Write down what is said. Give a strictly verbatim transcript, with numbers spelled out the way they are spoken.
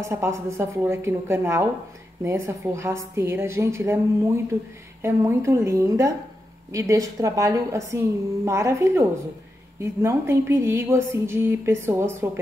Passo a passo dessa flor aqui no canal, né? Essa flor rasteira, gente, ela é muito, é muito linda e deixa o trabalho, assim, maravilhoso. E não tem perigo, assim, de pessoas tropeçarem.